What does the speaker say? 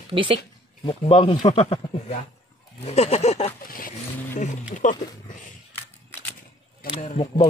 Bisik. Mukbang. Mukbang.